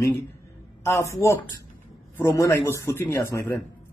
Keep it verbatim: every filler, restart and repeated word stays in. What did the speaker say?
Mingi. I've worked from when I was fourteen years, my friend.